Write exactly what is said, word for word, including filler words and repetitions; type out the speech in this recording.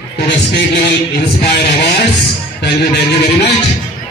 To the state level Inspire Awards. Thank you, thank you very much.